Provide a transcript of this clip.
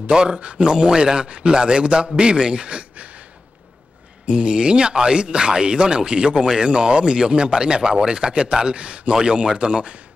No muera, la deuda vive. Niña, ay, ay, don Eugilio, ¿cómo es? No, mi Dios me ampare y me favorezca, ¿qué tal? No, yo muerto, no.